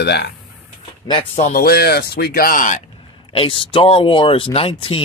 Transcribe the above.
That. Next on the list, we got a Star Wars 19.